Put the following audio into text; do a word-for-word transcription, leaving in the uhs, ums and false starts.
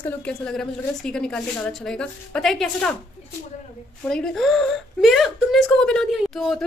इसका लुक कैसा लग रहा है? मुझे लग रहा है स्टिकर निकाल के ज़्यादा अच्छा लगेगा। पता है कैसा था? मेरा तुमने इसको वो बना दिया। तो, तो।